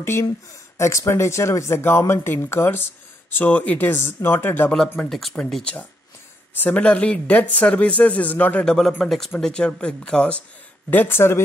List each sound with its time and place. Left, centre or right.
0.0 s speech: left
0.7 s speech: left
1.1 s speech: left
3.4 s speech: left
5.5 s speech: centre
6.5 s speech: left
6.8 s a man's voice: centre
8.6 s speech: centre
10.9 s speech: left